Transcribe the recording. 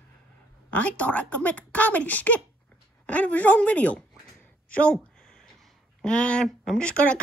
I thought I could make a comedy skit out of his own video. So, I'm just gonna